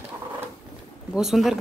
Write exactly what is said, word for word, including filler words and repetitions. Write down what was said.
बहुत सुंदर।